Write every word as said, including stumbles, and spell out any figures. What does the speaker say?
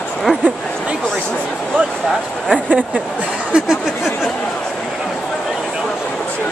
Legal reasons like that.